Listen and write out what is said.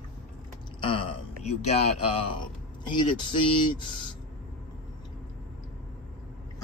You got heated seats.